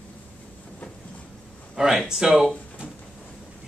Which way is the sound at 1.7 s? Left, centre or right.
Centre.